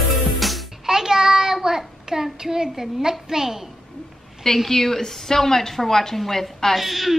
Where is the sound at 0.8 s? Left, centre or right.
Centre.